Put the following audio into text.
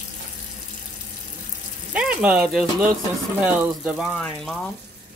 That mug just looks and smells divine, Mom.